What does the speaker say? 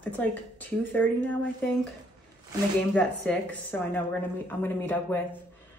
It's like 2:30 now, I think, and the game's at 6, so I know I'm gonna meet up with